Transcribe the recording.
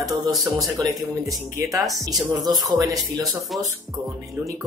A todos, somos el colectivo Mentes Inquietas y somos dos jóvenes filósofos con el único